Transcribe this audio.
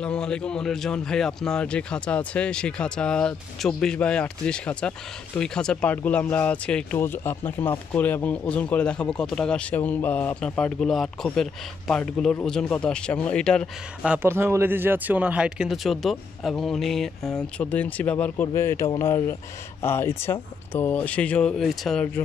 আসসালামু আলাইকুম মনিরুজ্জামান ভাই, আপনার যে খাঁচা আছে সেই খাঁচা 24 বাই 38 খাঁচা। তো ওই খাঁচার পার্টগুলো আমরা আজকে একটু আপনাকে মাপ করে এবং ওজন করে দেখাবো কত টাকা আসছে এবং আপনার পার্টগুলো 8 খোপের পার্টগুলোর ওজন কত আসছে। এবং এটার প্রথমে বলে দিয়ে যাচ্ছি, ওনার হাইট কিন্তু 14 এবং উনি 14 ইঞ্চি ব্যবহার করবে, এটা ওনার ইচ্ছা। তো সেই ইচ্ছার জন্য।